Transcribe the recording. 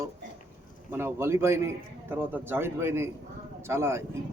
మన వలీబాయిని తర్వాత జావేద్ భాయ్ని చాలా.